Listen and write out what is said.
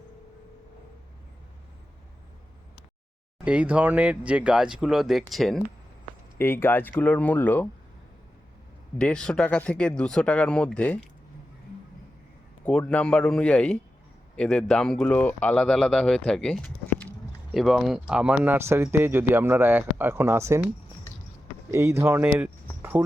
এই ধরনের যে গাছগুলো দেখছেন, এই গাছগুলোর মূল্য 150 টাকা থেকে 200 টাকার মধ্যে। কোড নাম্বার অনুযায়ী এদের দামগুলো আলাদা আলাদা হয়ে থাকে। এবং আমার নার্সারিতে যদি আপনারা এখন আসেন, এই ধরনের ফুল।